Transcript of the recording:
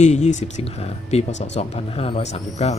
ที่ 20 สิงหา ปีพ.ศ. 2539